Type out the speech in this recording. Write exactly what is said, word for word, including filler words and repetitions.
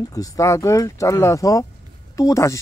그 싹을 잘라서 또 다시.